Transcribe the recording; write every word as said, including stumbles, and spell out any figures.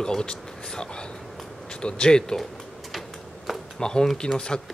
が落ちてさ、ちょっと J と、まあ、本気のサッ